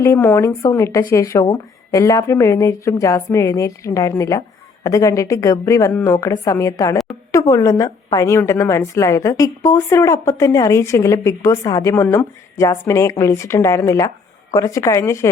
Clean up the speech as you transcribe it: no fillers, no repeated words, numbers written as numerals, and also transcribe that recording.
ഈ morning song ഇട്ട ശേഷവും എല്ലാവരും എഴുന്നേറ്റിട്ടും ജാസ്മിൻ എഴുന്നേറ്റിട്ടുണ്ടായിരുന്നില്ല. അത് കണ്ടിട്ട് ഗബ്രി വന്ന് നോക്കുന്ന സമയത്താണ് ചുട്ടുപൊള്ളുന്ന പനിയുണ്ടെന്ന് മനസ്സിലായത്. ബിഗ് ബോസിനോട് അപ്പം തന്നെ അറിയിച്ചെങ്കിലും ബിഗ് ബോസ് ആദ്യമൊന്നും ജാസ്മിനെ വിളിച്ചിട്ടുണ്ടായിരുന്നില്ല. കുറച്ച് കഴിഞ്ഞ